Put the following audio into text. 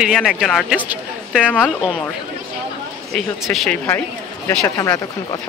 Syrian একজন artist তেমাল Omar. এই হচ্ছে সেই ভাই যার সাথে আমরা এতক্ষণ কথা।